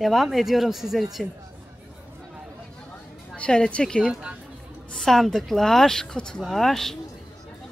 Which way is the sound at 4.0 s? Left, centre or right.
Centre.